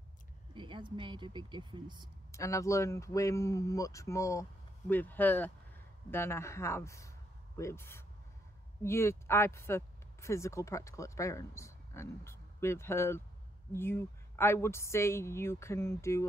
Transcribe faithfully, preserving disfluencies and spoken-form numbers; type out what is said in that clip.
It has made a big difference. And I've learned way much more with her than I have with you. I prefer physical practical experience, and with her, you, I would say you can do.